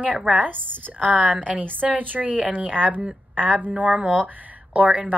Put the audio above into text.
At rest, any symmetry, any abnormal or involuntary.